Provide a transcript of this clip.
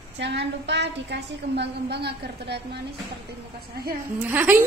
Jangan lupa dikasih kembang-kembang agar terlihat manis seperti muka saya.